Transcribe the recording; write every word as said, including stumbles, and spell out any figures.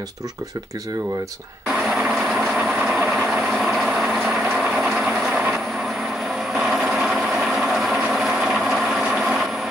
Стружка все-таки завивается.